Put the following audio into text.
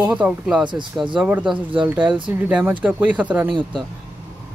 बहुत out class है इसका, ज़बरदस्त रिजल्ट है। LCD damage का कोई ख़तरा नहीं होता।